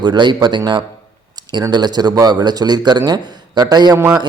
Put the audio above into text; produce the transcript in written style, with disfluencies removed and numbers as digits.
விலை பார்த்தீங்கன்னா 2 லட்சம் ரூபாய் விலை சொல்லியிருக்காருங்க. கட்டாயமாக.